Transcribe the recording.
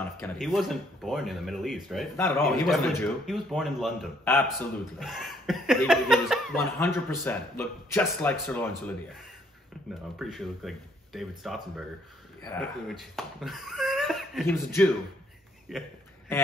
F. Kennedy. He wasn't born in the Middle East, right? Not at all. He wasn't a Jew. He was born in London. Absolutely. He was 100% looked just like Sir Laurence Olivier. No, I'm pretty sure he looked like David Stotzenberger. Yeah. He was a Jew. Yeah.